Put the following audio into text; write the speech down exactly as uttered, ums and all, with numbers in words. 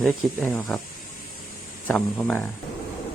ได้คิดเองหรอกครับ จำเข้ามา